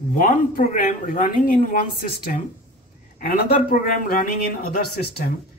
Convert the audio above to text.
One program running in one system, another program running in other system.